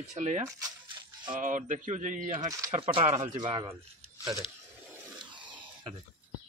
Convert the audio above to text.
छलैया। और देखियौ जे ई अहाँके छटपटा रहल छै, भागल। देखियौ।